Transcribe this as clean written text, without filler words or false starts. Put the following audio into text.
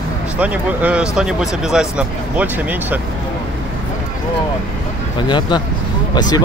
Что-нибудь обязательно. Больше, меньше. Понятно. Спасибо.